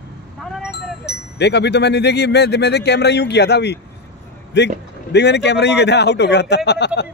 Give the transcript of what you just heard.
देख अभी तो मैंने देखी, मैं देख कैमरा यूं किया था अभी, देख देख मैंने कैमरा यूं किया था, आउट हो गया था।